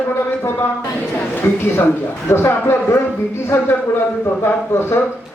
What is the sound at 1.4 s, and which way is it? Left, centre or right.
A man's voice, left.